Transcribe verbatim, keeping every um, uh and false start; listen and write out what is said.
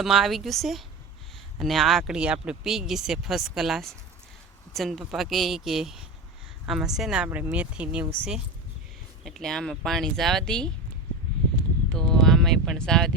માં આવી ગયું છે અને આકડી આપણે પી ગઈ છે ફર્સ્ટ ક્લાસ. ચંદ પપ્પા કહે કે આમાં છે ને આપણે મેથી ને એવું છે, એટલે આમાં પાણી જવા દઈએ. તો આમાંય પણ જવા.